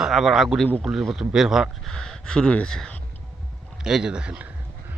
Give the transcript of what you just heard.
আবার আগুনি মুকুলের মতো বের হওয়া শুরু হয়েছে। এই যে দেখেন।